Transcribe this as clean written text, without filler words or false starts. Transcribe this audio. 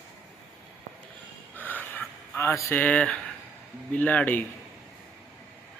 આ છે બિલાડી.